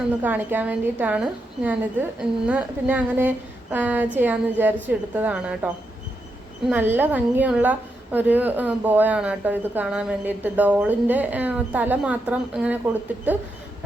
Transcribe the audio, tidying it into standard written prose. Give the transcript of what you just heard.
ഒന്ന് കാണിക്കാൻ വേണ്ടിയിട്ടാണ് ഞാനിത് ഇന്ന് പിന്നെ അങ്ങനെ ചെയ്യാമെന്ന് വിചാരിച്ചെടുത്തതാണ് കേട്ടോ. നല്ല ഭംഗിയുള്ള ഒരു ബോയാണ് കേട്ടോ ഇത് കാണാൻ വേണ്ടിയിട്ട്. ഡോളിന്റെ തല മാത്രം ഇങ്ങനെ കൊടുത്തിട്ട്.